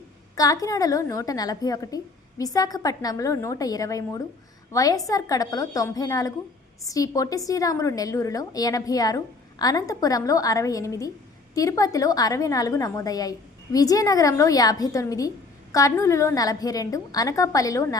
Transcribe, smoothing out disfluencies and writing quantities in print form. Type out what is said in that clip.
కాకినాడలో 141, విశాఖపట్నంలో 123, వైఎస్ఆర్ కడపలో 94, శ్రీ పొట్టి శ్రీరాములు నెల్లూరులో 86, అనంతపురంలో 68, తిరుపతిలో 64 నమోదయ్యాయి. విజయనగరంలో 59, కర్నూలులో 42, అనకాపల్లిలో.